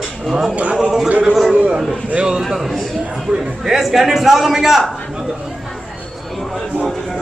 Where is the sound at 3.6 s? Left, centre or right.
Centre.